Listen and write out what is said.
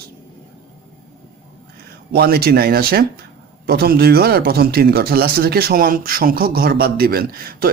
189 আসে। প্রথম দুই ঘর আর প্রথম তিন ঘর, লাস্টে থেকে সমান সংখ্যক ঘর বাদ দিবেন। তো।